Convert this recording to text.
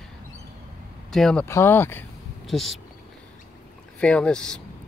Down the park, just found this.